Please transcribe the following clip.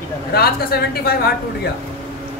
राज का 75 हाथ टूट गया।